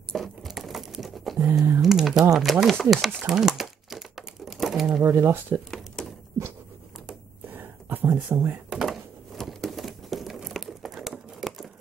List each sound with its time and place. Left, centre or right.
0.1 s patter: centre
1.4 s speech: right
1.8 s speech: centre
3.3 s crumpling: centre
5.1 s speech: right
7.4 s a sound: right
8.6 s crumpling: centre